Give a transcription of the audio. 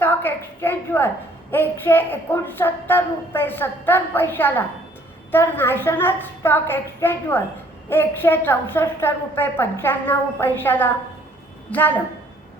Stock एक्सचेंजवर 169 रुपये 70 पैशाला, तर नॅशनल स्टॉक एक्सचेंजवर 164 रुपये 95 पैशाला झालं.